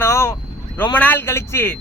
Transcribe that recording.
ரொம்ப நாள் கழிச்சு.